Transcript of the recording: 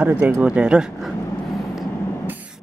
하르데고대를.